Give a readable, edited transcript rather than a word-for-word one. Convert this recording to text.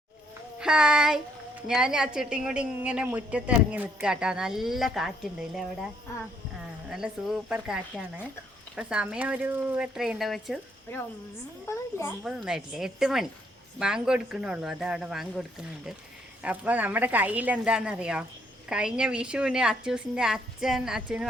Hi, ഞാൻ അച്ചുട്ടിയും കൂടി ഇങ്ങനെ മുറ്റത്തിറങ്ങി നിൽക്കുക കേട്ടോ. നല്ല കാറ്റുണ്ട് ഇല്ലേ അവിടെ? ആ, നല്ല സൂപ്പർ കാറ്റാണ്. ഇപ്പൊ സമയം ഒരു എത്രയുണ്ടോ വെച്ചു? ഒരു 9. 9 ഒന്നായിട്ടില്ല, 8 മണി. ബാങ്ക് കൊടുക്കണുള്ളൂ. അതവിടെ ബാങ്ക് കൊടുക്കുന്നുണ്ട്. അപ്പോൾ നമ്മുടെ കയ്യിൽ എന്താണെന്നറിയോ? കഴിഞ്ഞ വിഷുവിന് അച്ചൂസിന്റെ അച്ഛൻ അച്ഛനും.